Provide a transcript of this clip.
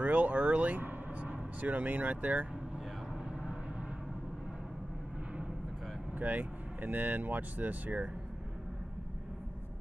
Real early. See what I mean right there? Yeah. Okay. Okay, and then watch this here.